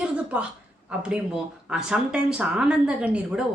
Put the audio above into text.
அப்படிம்போம். Sometimes ஆனந்த கண்ணீர் கூட.